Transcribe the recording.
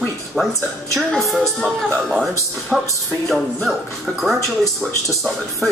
Week later. During the first month of their lives, the pups feed on milk, but gradually switch to solid food.